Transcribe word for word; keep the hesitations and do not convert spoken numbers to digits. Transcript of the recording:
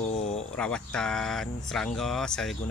Rawatan serangga saya guna.